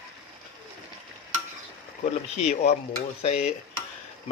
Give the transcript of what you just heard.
คนลำชีอ่อมหมูใส่